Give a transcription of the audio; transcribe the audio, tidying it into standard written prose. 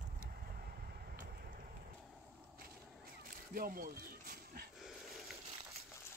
بیا موزی.